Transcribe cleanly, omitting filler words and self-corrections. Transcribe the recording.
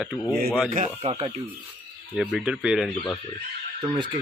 ये वाह जी वाह। काकाटू। ये ब्रीडर पेड़ है इनके पास। तुम इसके।